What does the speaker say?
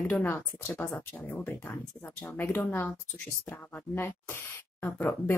McDonald's se třeba zavřel, jo, v Británii se zavřel McDonald's, což je zpráva dne.